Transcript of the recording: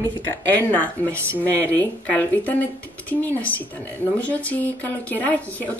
Θυμήθηκα ένα μεσημέρι, ήτανε, τι μήνας ήτανε, νομίζω έτσι καλοκαιράκι,